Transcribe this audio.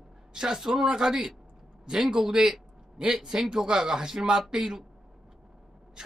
しかしその中で全国で、ね、選挙カーが走り回っている。し